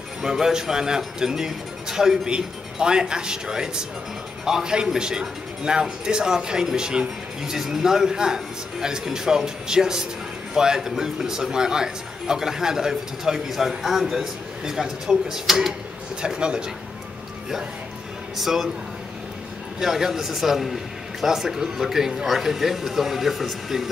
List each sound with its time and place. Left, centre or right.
0.2 s a man's voice: centre
16.2 s speech: right
18.4 s speech: centre
19.8 s a man's voice: centre